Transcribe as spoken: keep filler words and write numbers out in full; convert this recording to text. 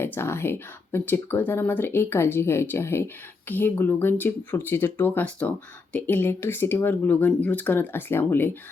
आहे. पण चिपकवताना मात्र एक काळजी घ्यायची आहे की हे ग्लुगनची पुढची जो टोक असतो ते इलेक्ट्रिसिटीवर glue gun use करत असल्यामुळे.